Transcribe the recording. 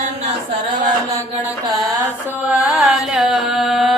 ಸರ್ವ ಲಗ್ನಕ ಸುವಾಲ್ಯ.